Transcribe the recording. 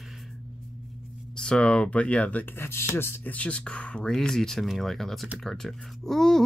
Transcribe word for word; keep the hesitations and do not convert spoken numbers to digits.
So, but yeah, the, that's just, it's just crazy to me. Like, oh, that's a good card too. Ooh.